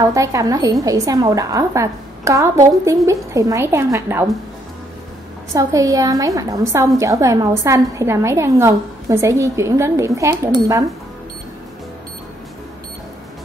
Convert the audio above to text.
Đầu tay cầm nó hiển thị sang màu đỏ và có 4 tiếng bíp thì máy đang hoạt động. Sau khi máy hoạt động xong trở về màu xanh thì là máy đang ngừng. Mình sẽ di chuyển đến điểm khác để mình bấm.